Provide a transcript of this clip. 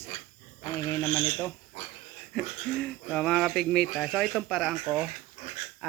Ang ingay naman ito. So mga kapigmate, so itong paraan ko.